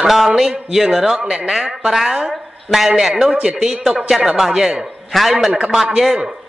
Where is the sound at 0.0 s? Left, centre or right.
Centre.